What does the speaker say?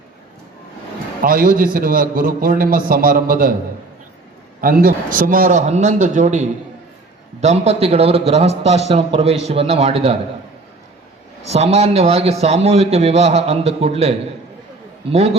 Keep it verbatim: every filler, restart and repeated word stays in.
ಆಯೋಜಿಸಿರುವ ಗುರುಪೂರ್ಣಿಮಾ ಸಮಾರಂಭದ ಅಂಗ ಸುಮಾರು ಹನ್ನೊಂದು ಜೋಡಿ ದಂಪತಿಗಳವರು ಗೃಹಸ್ಥಾಶ್ರಮ ಪ್ರವೇಶವನ್ನು ಮಾಡಿದ್ದಾರೆ. ಸಾಮಾನ್ಯವಾಗಿ ಸಾಮೂಹಿಕ ವಿವಾಹ ಅಂದ ಕೂಡಲೇ ಮೂಗು.